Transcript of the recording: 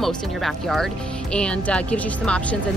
Almost in your backyard, and gives you some options. And